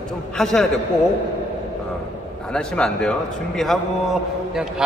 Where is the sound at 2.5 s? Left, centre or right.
Centre.